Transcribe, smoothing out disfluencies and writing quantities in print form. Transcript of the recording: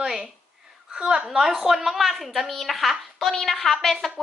ย คือแบบน้อยคนมากๆถึงจะมีนะคะ ตัวนี้นะคะเป็นสกุ